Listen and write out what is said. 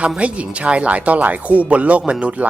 ทำให้หญิงชายหลายต่อหลายคู่บนโลกมนุษย์